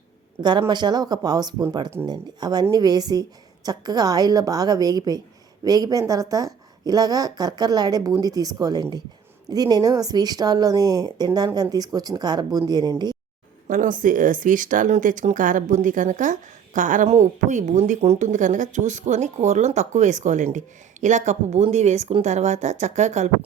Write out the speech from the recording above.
గరం మసాలా ఒక పావు స్పూన్ పడుతుందండి. అవన్నీ వేసి చక్కగా ఆయిల్లో బాగా వేగిపోయిన తర్వాత ఇలాగా కరకరలాడే బూందీ తీసుకోవాలండి. ఇది నేను స్వీట్ స్టాల్లోని తినడానికని తీసుకొచ్చిన కార బూందీ అనండి. మనం స్వీట్ స్టాల్ నుండి తెచ్చుకున్న కార బూందీ కనుక కారము ఉప్పు ఈ బూందీకి ఉంటుంది కనుక చూసుకొని కూరలో తక్కువ వేసుకోవాలండి. ఇలా కప్పు బూందీ వేసుకున్న తర్వాత చక్కగా.